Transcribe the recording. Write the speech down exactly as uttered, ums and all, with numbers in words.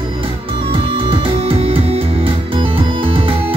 (no speech)